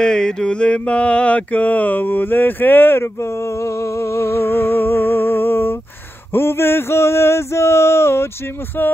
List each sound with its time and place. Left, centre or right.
0.0 s mantra: centre; by 5.8 s left
6.3 s male singing: left
8.8 s mantra: left